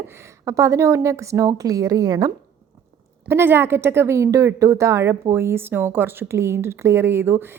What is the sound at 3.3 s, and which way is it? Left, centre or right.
Speech, right.